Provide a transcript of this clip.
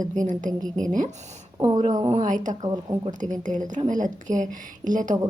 ನನ್ನ ತಂಗಿಗೇ. ಅವರು ಆಯ್ತಕ್ಕ ಹೊಲ್ಕೊಂಡು ಕೊಡ್ತೀವಿ ಅಂತ ಹೇಳಿದ್ರು. ಆಮೇಲೆ ಅದಕ್ಕೆ ಇಲ್ಲೇ.